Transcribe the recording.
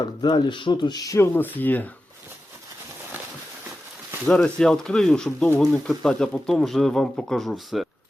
Так, далі, що тут ще в нас є? Зараз я відкрию, щоб довго не катати, а потім вже вам покажу все.